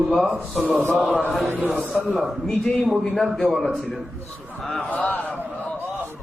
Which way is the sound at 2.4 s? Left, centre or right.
Centre.